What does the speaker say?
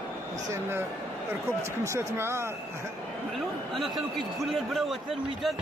حسين ركبتك مشات مع معلوم. أنا كانوا كيدقوا لي البراوات لا الوداد.